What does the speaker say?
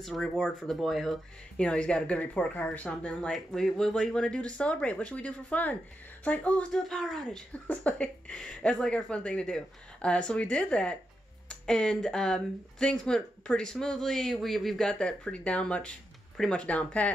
It's a reward for the boy who, you know, he's got a good report card or something. Like, what do you want to do to celebrate? What should we do for fun? It's like, oh, let's do a power outage. It's like, that's like our fun thing to do. So we did that, and things went pretty smoothly. We've got that pretty much down pat.